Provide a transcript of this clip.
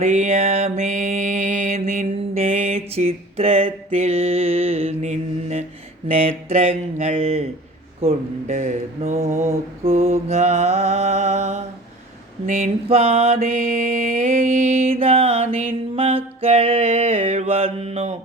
മറിയമേ, നിന്റെ ചിത്രത്തിൽ നിന്ന് നേത്രങ്ങൾ കൊണ്ട് നോക്കുക. നിൻ പാതേ ഇതാ നിൻ മക്കൾ വന്നു.